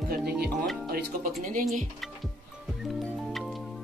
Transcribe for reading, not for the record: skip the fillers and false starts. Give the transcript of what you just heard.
कर देंगे ऑन और इसको पकने देंगे।